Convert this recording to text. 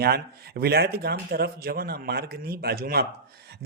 દરમિયાન વિલાયત ગામ તરફ જવાના માર્ગની બાજુમાં.